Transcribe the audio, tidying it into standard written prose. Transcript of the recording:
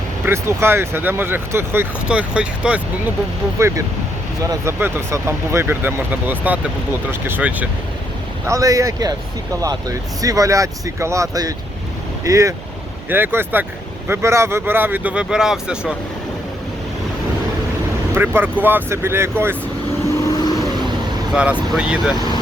Прислухаюся, де може хоч хтось, ну, був вибір. Зараз забито все, там був вибір, де можна було стати, бо було трошки швидше. Але яке, всі калатають, всі валять, всі калатають. І я якось так вибирав, вибирав і довибирався, що припаркувався біля якогось. Зараз проїде.